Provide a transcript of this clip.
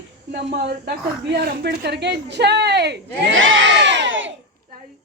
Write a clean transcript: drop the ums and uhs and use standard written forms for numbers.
ನಮ್ಮ doctor BR ಅಂಬೇಡ್ಕರ್ಗೆ ಜೈ.